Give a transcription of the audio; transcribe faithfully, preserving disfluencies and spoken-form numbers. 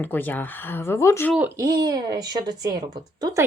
Я виводжу, і щодо цієї роботи. Тут.